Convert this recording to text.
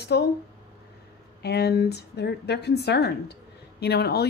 And they're concerned, you know, and all